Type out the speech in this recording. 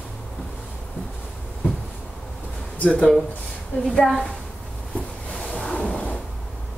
Дзе тата? Дзе?